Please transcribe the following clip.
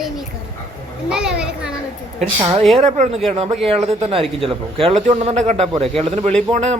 എന്നാലേ അവരെ കാണാൻ പറ്റത്തുള്ളൂ. എയർപ്ലെയിൻ ഒന്നും കയറണം. നമ്മുടെ കേരളത്തിൽ തന്നെ ആയിരിക്കും ചിലപ്പോൾ. കേരളത്തിൽ ഉണ്ടെന്നുണ്ടെങ്കിൽ കണ്ടാൽ പോരെ. കേരളത്തിന് വെളിയിൽ പോകണേ.